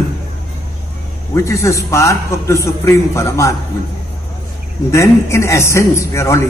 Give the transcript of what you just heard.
Which is a spark of the Supreme Paramatman, then in essence we are all